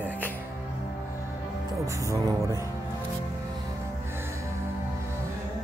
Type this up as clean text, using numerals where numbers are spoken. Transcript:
Kijk, moet ook vervangen worden.